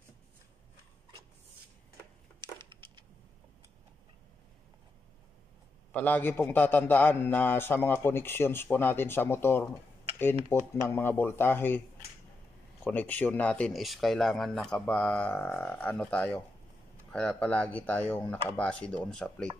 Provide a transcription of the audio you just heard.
Palagi pong tatandaan na sa mga connections po natin sa motor, input ng mga voltahe, connection natin is kailangan ano tayo. Kaya palagi tayong nakabase doon sa plate.